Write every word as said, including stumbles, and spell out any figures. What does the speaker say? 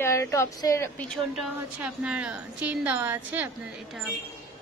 আর টপসের পিছনটা হচ্ছে আপনার চেইন দেওয়া আছে আপনার এটা।